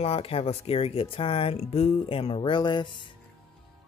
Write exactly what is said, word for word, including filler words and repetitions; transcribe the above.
Lock, Have a Scary Good Time, Boo, Amaryllis.